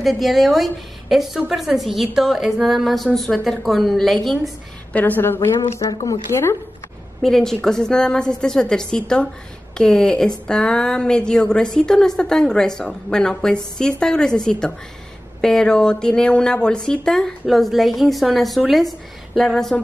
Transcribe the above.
Del día de hoy es súper sencillito, es nada más un suéter con leggings, pero se los voy a mostrar como quiera. Miren, chicos, es nada más este suétercito que está medio gruesito, no está tan grueso. Bueno, pues sí está gruesecito, pero tiene una bolsita. Los leggings son azules. La razón